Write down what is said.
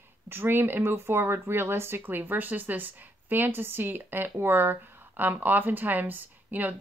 Dream and move forward realistically versus this fantasy or oftentimes, you know,